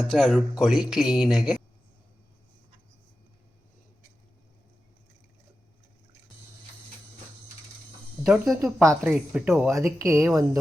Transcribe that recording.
ಮಾತ್ರ ರುಬ್ಕೊಳ್ಳಿ ಕ್ಲೀನಾಗಿ. ದೊಡ್ಡ ದೊಡ್ಡ ಪಾತ್ರೆ ಇಟ್ಬಿಟ್ಟು ಅದಕ್ಕೆ ಒಂದು.